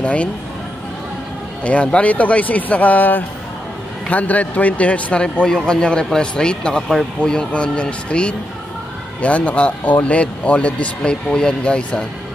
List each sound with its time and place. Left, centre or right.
0.0 s speech: centre
1.6 s speech: centre